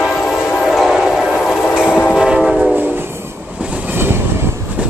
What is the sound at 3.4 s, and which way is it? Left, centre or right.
Train, centre.